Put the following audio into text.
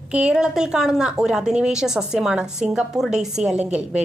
കേരളത്തിൽ കാണുന്ന ഒരു അധിനിവേശ സസ്യമാണ് സിംഗപ്പൂർ ഡെയ്സി അല്ലെങ്കിൽ.